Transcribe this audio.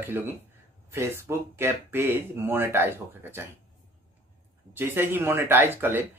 लोगी फेसबुक के page monetise होखे के चाहिए। जैसे ही मोनेटाइज कर ले।